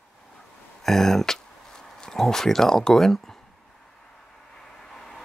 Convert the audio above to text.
And hopefully that'll go in.